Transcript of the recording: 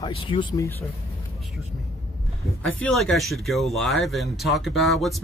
Excuse me, sir. Excuse me. I feel like I should go live and talk about what's